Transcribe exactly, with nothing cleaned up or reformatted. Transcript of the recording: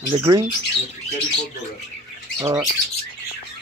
And the green? Thirty-four dollars. Uh,